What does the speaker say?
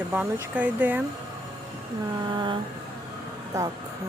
Баночка йде. Так.